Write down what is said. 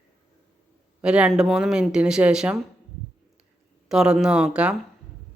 ഒരു 2-3 മിനിറ്റിന് ശേഷം തുറന്ന് നോക്കാം.